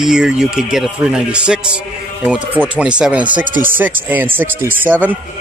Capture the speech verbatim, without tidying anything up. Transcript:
Year you could get a three ninety-six, and with the four twenty-seven and sixty-six and sixty-seven.